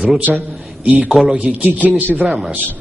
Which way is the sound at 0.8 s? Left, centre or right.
Right.